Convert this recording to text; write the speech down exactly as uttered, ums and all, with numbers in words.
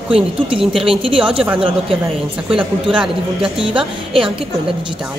Quindi tutti gli interventi di oggi avranno la doppia valenza, quella culturale divulgativa e anche quella digitale.